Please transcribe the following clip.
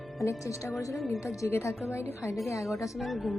অনেক চেষ্টা করেছিলাম, কিন্তু আর জেগে থাকতে পারিনি। ফাইনালি 11টার সময় আমি ঘুম।